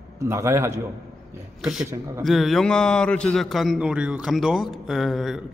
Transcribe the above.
나가야 하죠. 예, 그렇게 생각합니다. 네, 영화를 제작한 우리 그 감독.